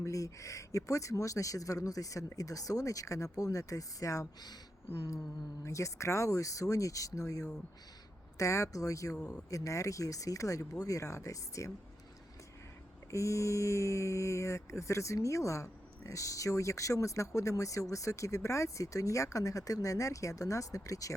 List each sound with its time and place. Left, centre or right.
0.0 s speech: left
5.6 s speech: left
9.1 s speech: centre
9.5 s speech: left
13.1 s speech: left